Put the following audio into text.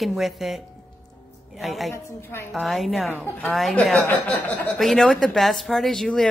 With it. Yeah, we had some trying I know. But you know what the best part is? You live